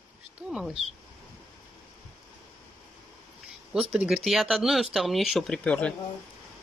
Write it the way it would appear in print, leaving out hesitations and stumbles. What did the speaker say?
Что, малыш? Господи, говорит, я от одной устал, мне еще приперли. Ага.